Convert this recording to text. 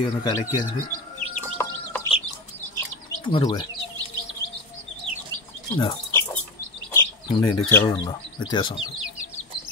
ഒന്ന് കലക്കി അതിൽ ഇങ്ങോട്ട് പോയേ. ആ ഉണ്ട്, ഇതിന്റെ ചെറുതുണ്ടോ, വ്യത്യാസമുണ്ട്.